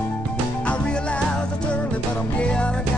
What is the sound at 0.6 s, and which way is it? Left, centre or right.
Music, left.